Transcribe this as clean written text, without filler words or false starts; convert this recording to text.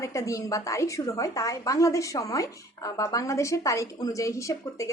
একটা দিন বা তারিখ শুরু হয়, তাই বাংলাদেশ সময় বা বাংলাদেশের তারিখ অনুযায়ী হিসেব করতে গেলে।